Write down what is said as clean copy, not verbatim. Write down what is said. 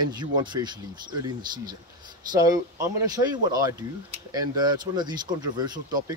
And you want fresh leaves early in the season. So I'm going to show you what I do, and it's one of these controversial topics.